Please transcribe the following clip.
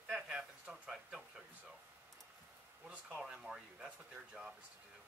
If that happens, don't kill yourself. We'll just call an MRU. That's what their job is to do.